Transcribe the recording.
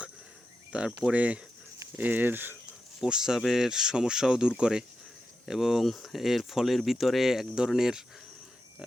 তারপরে এর প্রস্রাবের সমস্যাও দূর করে এবং এর ফলের ভিতরে এক ধরনের।